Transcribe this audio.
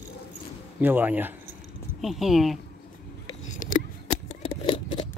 Миланя.